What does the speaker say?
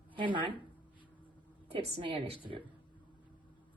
Hemen tepsime yerleştiriyorum.